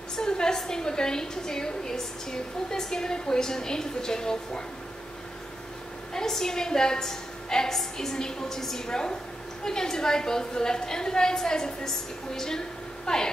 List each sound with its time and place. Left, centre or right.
0.1 s a sound: centre
0.6 s a woman's voice: centre
6.1 s a woman's voice: centre